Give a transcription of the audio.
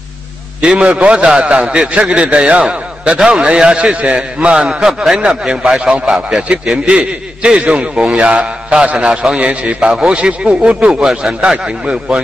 ပီမိူဝ်ႈၵေႃးၸႃႇတၢင်ႇတိ သၵ်ႉၵရဵတ်ႈတႆးယဝ်ႉ 1280 မၢၼ်ႈၶပ်ႉတႆးၼပ်ႉ 1280 တဵမ်တီႈ ၸေႇၸုင်ႇၵုင်ႇယႃႇ သႃႇသၼႃႇ 2460 ၶု ဢုတုဝသၼ်ႇတ ၶိင်ႇမိူဝ်ႈၽူၼ်